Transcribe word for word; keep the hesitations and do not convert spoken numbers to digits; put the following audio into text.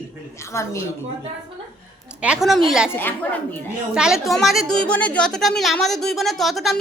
আমার মিল। এখনো মিল আছে। এখনো মিল আছে। তাহলে তোমাদের দুই বোনের যতটা মিল, আমাদের দুই বোনের ততটা।